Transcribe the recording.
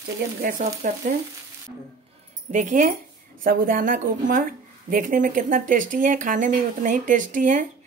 चलिए अब gas off करते हैं। देखिए साबूदाना का उपमा देखने में कितना टेस्टी है, खाने में भी उतना ही टेस्टी है।